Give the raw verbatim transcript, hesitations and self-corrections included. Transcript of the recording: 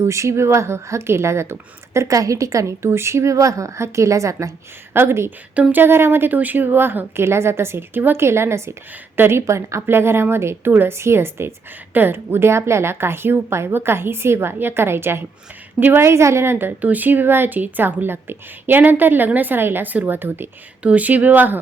तुळशी विवाह हा केला जातो, तर काही ठिकाणी तुळशी विवाह हा केला जात नाही. अगदी तुमच्या घरामध्ये तुळशी विवाह केला जात असेल किंवा केला नसेल तरी पण आपल्या घरामध्ये तुळस ही असतेच. तर उद्या आपल्याला काही उपाय व काही सेवा या करायच्या आहे. दिवाळी झाल्यानंतर तुळशी विवाहाची चाहूल लागते. यानंतर लग्न सराईला सुरुवात होते. तुळशी विवाह.